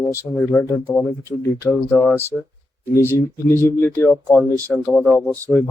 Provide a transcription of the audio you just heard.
Related তোমাদের কিছু details দেওয়া আছে। Eligibility of condition, তোমাদের অবশ্যই।